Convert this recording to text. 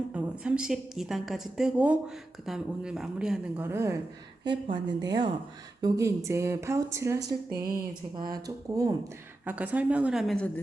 32단까지 뜨고 그 다음에 오늘 마무리하는 거를 해보았는데요. 여기 이제 파우치를 하실 때 제가 조금 아까 설명을 하면서.